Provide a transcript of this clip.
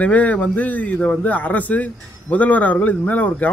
எனவே வந்து இதை வந்து அரசு முதல்வர் அவர்கள் இது மேலே ஒரு